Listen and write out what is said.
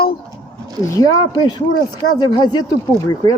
Я пишу розкази в газету «Публіку». Я